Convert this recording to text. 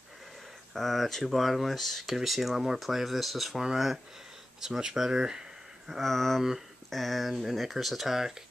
2 Bottomless. Gonna be seeing a lot more play of this format. It's much better. And an Icarus Attack.